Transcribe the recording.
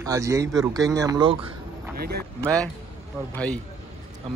आज यहीं पे रुकेंगे हम लोग, मैं और भाई। हम।